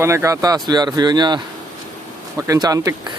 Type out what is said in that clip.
Naik ke atas biar view-nya makin cantik.